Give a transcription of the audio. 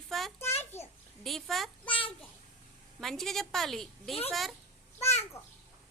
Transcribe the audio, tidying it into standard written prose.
For D for మంచిగా చెప్పాలి. D for.